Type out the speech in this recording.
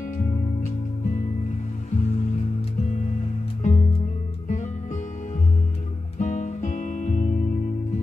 (no speech)